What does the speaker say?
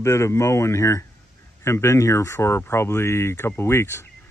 Bit of mowing here. Haven't been here for probably a couple weeks.